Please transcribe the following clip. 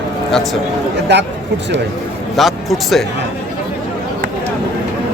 আচ্ছা। এর দাঁত ফুটছে ভাই। দাঁত ফুটছে? হ্যাঁ।